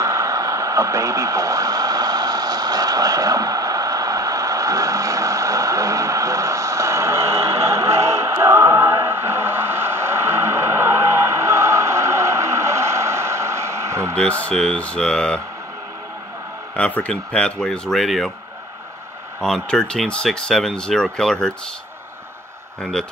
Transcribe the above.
A baby born. Bethlehem. Well, this is African Pathways Radio on 13670 kilohertz and the